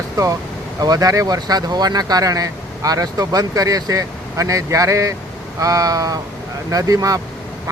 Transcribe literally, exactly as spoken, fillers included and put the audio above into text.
રસ્તો વધારે વરસાદ હોવાના કારણે આ રસ્તો બંધ કરીએ છીએ અને જ્યારે અ, નદીમાં.